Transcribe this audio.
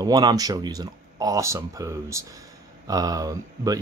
The one I'm showing you is an awesome pose. But